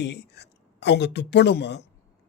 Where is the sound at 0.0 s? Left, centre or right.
Left.